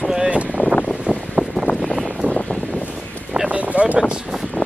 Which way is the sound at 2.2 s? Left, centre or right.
Right.